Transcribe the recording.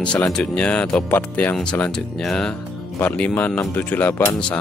Selanjutnya atau part yang selanjutnya, part 5, 6, 7, 8.